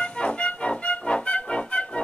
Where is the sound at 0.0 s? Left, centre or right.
Left.